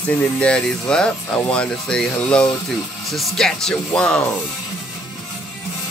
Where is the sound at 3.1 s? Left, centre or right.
Centre.